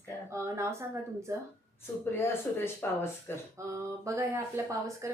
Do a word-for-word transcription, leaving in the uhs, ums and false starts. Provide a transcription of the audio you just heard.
अ, नाव सांगा तुमचं. सुप्रिया सुरेश पावसकर. अ, बघा, ह्या आपल्या पावसकर.